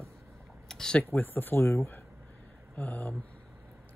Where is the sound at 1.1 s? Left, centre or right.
Left.